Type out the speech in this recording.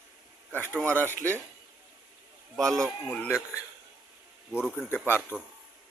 Customer আসলে ভালো মূল্যে গরু কিনতে পারতো।